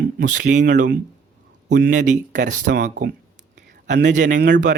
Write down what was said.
മുസ്ലിങ്ങളും ഉന്നതി കരസ്ഥമാക്കും. അന്ന് ജനങ്ങൾ.